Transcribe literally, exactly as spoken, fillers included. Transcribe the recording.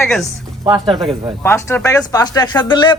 Package. পাঁচটার package ভাই। পাঁচটার প্যাকেজ, পাঁচটা একসাথে দিলে।